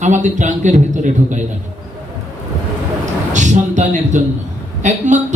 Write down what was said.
আমাদের ট্রাঙ্কের ভিতরে ঢোকাই রাখি সন্তানের জন্য। একমাত্র।